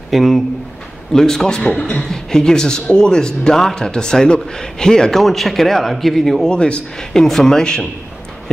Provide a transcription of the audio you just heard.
In Luke's Gospel. He gives us all this data to say, look, here, go and check it out. I've given you all this information.